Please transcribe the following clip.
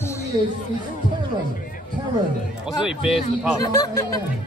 4 years is Terran. Terran. I was really beers at the pub.